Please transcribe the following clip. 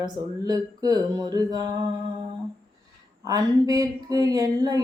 சொல்லுக்கு முருகா. அன்பிற்கு எல்லை.